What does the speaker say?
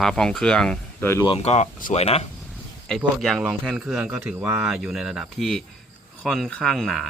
ภาพห้องเครื่องโดยรวมก็สวยนะ ไอ้พวกยางรองแท่นเครื่องก็ถือว่าอยู่ในระดับที่ ค่อนข้างหนา